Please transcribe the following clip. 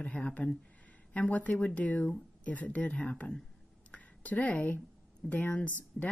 Happen and what they would do if it did happen. Today, Dan's